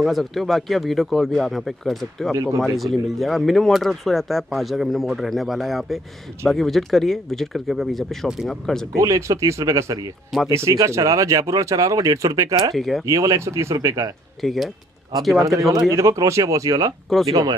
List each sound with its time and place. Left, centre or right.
0.0 s speech: centre
2.3 s speech: right
2.8 s speech: centre
8.9 s speech: right
12.7 s speech: centre
13.0 s speech: right
14.4 s speech: centre
15.3 s speech: right